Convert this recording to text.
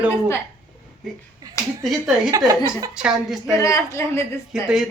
हित हित हित छान दिसतंय. हिरो असल्याने दिसतंय. हित.